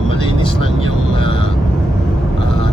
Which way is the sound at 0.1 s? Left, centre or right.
Centre.